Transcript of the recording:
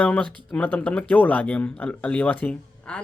હમણાં તમને કેવું લાગે એમ આ લેવાથી? આ.